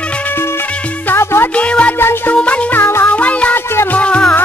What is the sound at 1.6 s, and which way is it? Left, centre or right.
Music, left.